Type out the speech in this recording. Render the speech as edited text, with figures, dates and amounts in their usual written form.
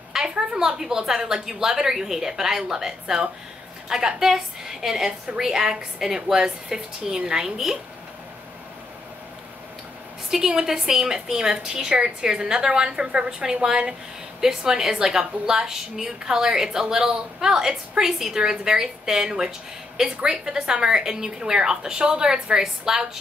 I've heard from a lot of people it's either like you love it or you hate it, but I love it. So I got this in a 3X and it was $15.90. Sticking with the same theme of t-shirts, here's another one from Forever 21. This one is like a blush nude color. It's a little, well, it's pretty see-through. It's very thin, which is great for the summer, and you can wear it off the shoulder. It's very slouchy.